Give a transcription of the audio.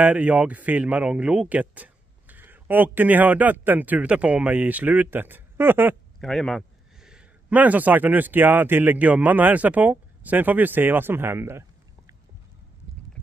Jag filmar ångloket. Och ni hörde att den tutade på mig i slutet. Jajamän. Men som sagt, nu ska jag till gumman och hälsa på. Sen får vi se vad som händer.